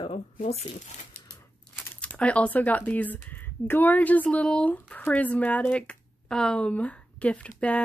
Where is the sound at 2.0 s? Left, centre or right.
Left.